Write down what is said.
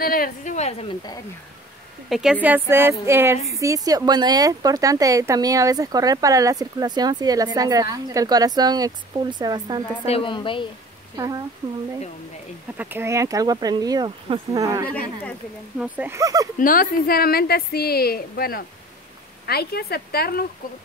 El ejercicio fue al cementerio. Es que si haces ejercicio, bueno, es importante también a veces correr para la circulación así de la sangre, que el corazón expulse bastante sangre. De bombey. Ajá, bombey. Para que vean que algo aprendido. No sé. No, sinceramente sí, bueno, hay que aceptarnos.